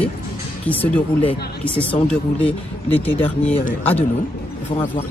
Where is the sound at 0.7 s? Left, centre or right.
Centre.